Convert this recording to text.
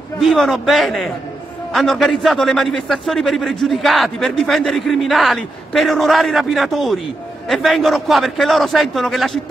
Vivono bene, hanno organizzato le manifestazioni per i pregiudicati, per difendere i criminali, per onorare i rapinatori e vengono qua perché loro sentono che la città